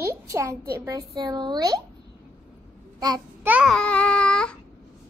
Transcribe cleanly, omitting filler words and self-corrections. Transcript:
Cantik berseri. Tata.